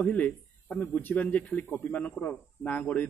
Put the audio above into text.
କହିଲେ ଆମେ ବୁଝିବାନି ଯେ ଖାଲି କବିମାନଙ୍କର ନାଁ ଗଡ଼େଇ।